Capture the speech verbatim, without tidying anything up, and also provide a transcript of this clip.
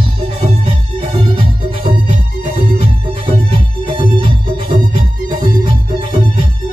(no speech)